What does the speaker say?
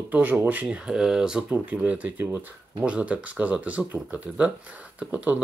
Тоже очень затуркивает эти вот, можно так сказать, затуркати, да? Так вот он.